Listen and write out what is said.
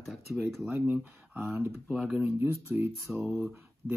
Activate Lightning, and the people are getting used to it. So